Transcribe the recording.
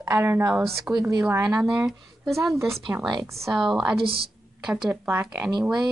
I don't know, squiggly line on there. It was on this pant leg, so I just kept it black anyway.